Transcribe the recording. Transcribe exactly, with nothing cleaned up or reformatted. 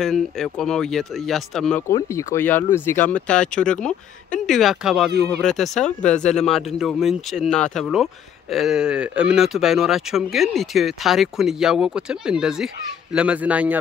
ቆመው እያስጠመቁን ይቆያሉ። እዚህ ጋር የምታያቸው ደግሞ እንዲሁ የአካባቢው ህብረተሰብ በዘልማድ እንደው ምንጭና ተብሎ እምነቱ ባይኖራቸውም ግን ታሪኩን እያወቁትም እንደዚህ ለመዝናኛ።